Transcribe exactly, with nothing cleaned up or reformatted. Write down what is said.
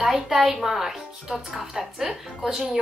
大体まあひとつかふたつ個人用。